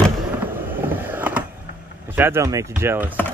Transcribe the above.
If that don't make you jealous.